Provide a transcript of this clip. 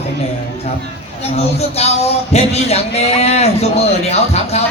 แข็งแรงครับ ยังอยู่คือเก่า เฮ็ดอีหยังแน่ซุมื้อนี่เอาถามข่าว